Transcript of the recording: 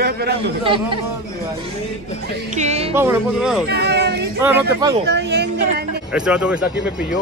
¿Qué? Vámonos por otro lado. Ahora no te pago. Este vato que está aquí me pilló.